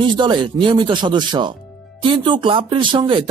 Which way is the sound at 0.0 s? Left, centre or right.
Centre.